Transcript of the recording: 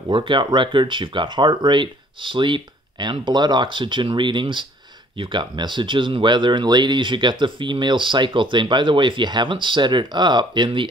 Workout records, you've got heart rate, sleep, and blood oxygen readings. You've got messages and weather, and ladies, you got the female cycle thing. By the way, if you haven't set it up in the